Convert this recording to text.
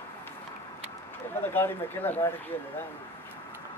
ये मतलब गाड़ी में अकेला बैठ के लगा।